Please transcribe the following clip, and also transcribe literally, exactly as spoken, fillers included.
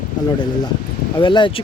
ಅಲ್ಲಿ ನೋಡಿ, ಅಲ್ಲೆಲ್ಲ ಅವೆಲ್ಲ ಹೆಚ್ಚು.